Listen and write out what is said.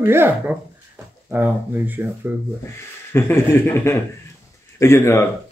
Yeah. I don't need shampoo, but Again,